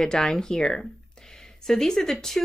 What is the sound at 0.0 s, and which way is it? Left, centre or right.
A woman's voice, centre.